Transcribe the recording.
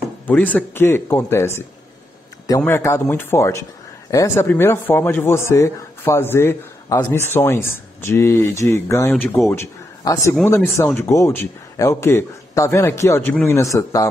Por isso que acontece, tem um mercado muito forte. Essa é a primeira forma de você fazer as missões de ganho de gold. A segunda missão de gold é o quê? Tá vendo aqui, ó, diminuindo essa, tá?